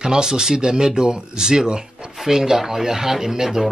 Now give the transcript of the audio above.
Can also see the middle zero finger on your hand in middle.